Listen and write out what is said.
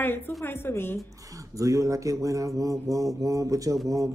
All right, 2 points for me. Do you like it when I want, want, want, but you want?